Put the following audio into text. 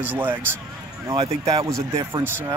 His legs. You know, I think that was a difference.